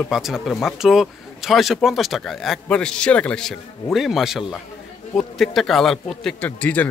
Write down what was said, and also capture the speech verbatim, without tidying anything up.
পাচ্ছেন আপনারা মাত্র ছয়শো পঞ্চাশ টাকায়, একবারে সেরা কালেকশন। ওরে মাশাল্লাহ, প্রত্যেকটা কালার, প্রত্যেকটা ডিজাইন।